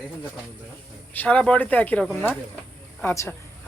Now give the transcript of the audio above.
সারা বডিতে একই রকম না? আচ্ছা।